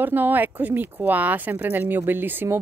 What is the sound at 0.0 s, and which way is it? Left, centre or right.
Speech, right.